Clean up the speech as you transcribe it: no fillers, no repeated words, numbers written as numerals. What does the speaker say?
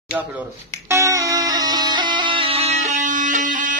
جا کھڑو۔